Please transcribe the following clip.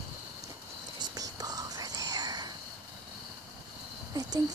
There's people over there. I think.